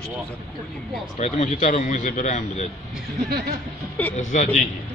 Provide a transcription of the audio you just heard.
Поэтому гитару мы забираем, блядь, за деньги.